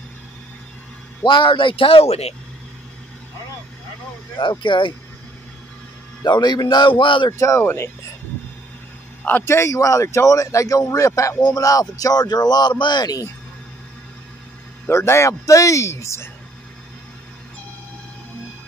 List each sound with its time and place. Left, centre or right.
1.2 s speech: left
4.4 s speech: left
6.2 s a man's voice: left
7.3 s speech: left
9.4 s speech: left
14.9 s speech: left